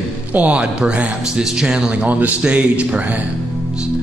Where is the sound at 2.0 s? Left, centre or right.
Right.